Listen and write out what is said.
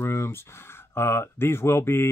Rooms. These will be